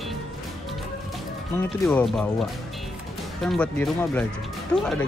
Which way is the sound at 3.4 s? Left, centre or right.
Centre.